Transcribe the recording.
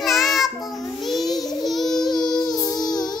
Akong lihim.